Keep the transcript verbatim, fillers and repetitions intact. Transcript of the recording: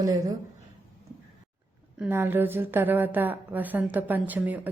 లేదు. నాలుగు రోజుల తర్వాత వసంత పంచమి.